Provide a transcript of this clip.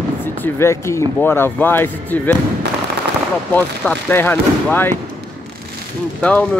Se tiver que ir embora, vai. Se tiver propósito da terra, não vai. Então, meu